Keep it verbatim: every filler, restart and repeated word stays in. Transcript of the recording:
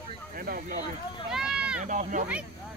Hand off, Melvin. Hand off, Melvin.